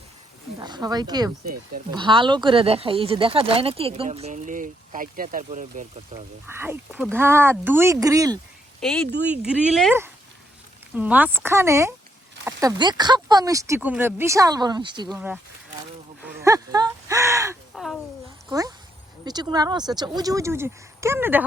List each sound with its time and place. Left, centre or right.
0.6 s speech: centre
6.5 s speech: centre
8.8 s speech: centre
16.2 s a sound: centre
18.4 s speech: centre